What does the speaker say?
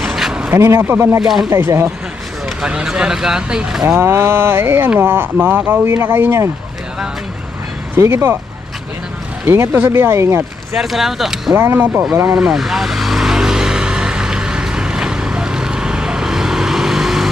Kanina pa ba nag-aantay sa'yo? Kanina pa nag-aantay. Ah, eh ano, makakauwi na kayo niyan. Sige po. Ingat po sa biyahe, ingat. Sir, salamat to. Wala nga naman po, wala nga naman. Salamat.